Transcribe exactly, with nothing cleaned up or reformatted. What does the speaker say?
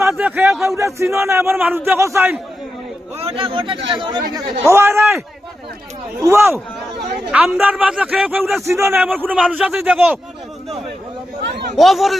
মাঝে খেয়ে কেউরে চিনো না এমন মানুষ দেখো চাইন। ও ভাই রে, উবাও, আমরার মাঝে খেয়ে কেউরে চিনো না এমন কোনো মানুষ আছে দেখো। ও।